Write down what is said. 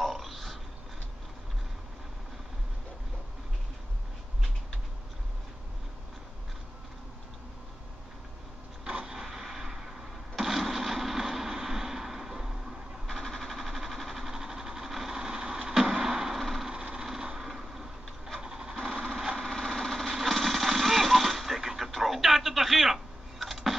Taken control. انتهت الذخيرة.